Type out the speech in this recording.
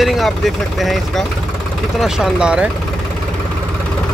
Steering आप देख सकते हैं इसका कितना शानदार है।